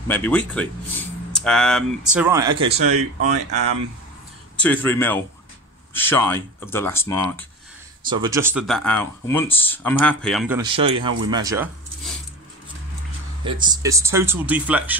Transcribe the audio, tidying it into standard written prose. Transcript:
Maybe weekly. So right, okay, so I am 2 or 3 mil shy of the last mark. So I've adjusted that out. And once I'm happy, I'm going to show you how we measure. It's total deflection.